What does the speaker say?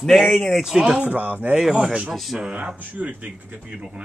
Nee, het is 20 voor 12. Nee, we hebben nog eventjes. Ik schrok me apenzuur. Ik denk, ik heb hier nog een